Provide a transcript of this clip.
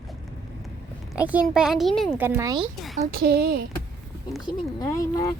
ไอคินไปอันที่หนึ่งกันไหม โอเค อันที่หนึ่งง่ายมาก